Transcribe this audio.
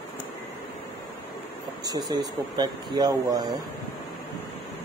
अच्छे से इसको पैक किया हुआ है।